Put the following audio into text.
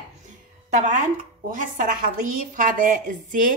طبعا وهسه راح أضيف هذا الزيت.